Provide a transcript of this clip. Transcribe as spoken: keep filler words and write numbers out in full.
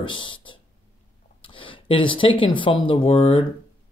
It is taken from the word.